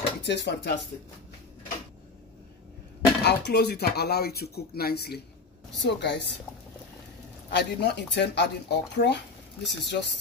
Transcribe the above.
It tastes fantastic. I'll close it and allow it to cook nicely. So guys, I did not intend adding okra. This is just